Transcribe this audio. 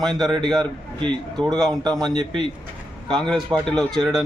మహేందర్ రెడ్డి గారికి తోడుగా ఉంటామని చెప్పి కాంగ్రెస్ పార్టీలో చేరడం.